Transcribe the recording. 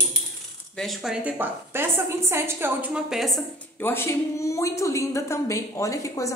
Veste 44. Peça 27, que é a última peça, eu achei muito linda também. Olha que coisa